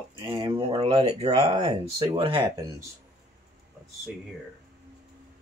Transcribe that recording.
And we're going to let it dry and see what happens. Let's see here.